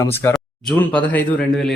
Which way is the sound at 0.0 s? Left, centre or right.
Centre.